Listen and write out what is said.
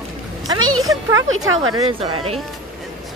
I mean, you can probably tell what it is already.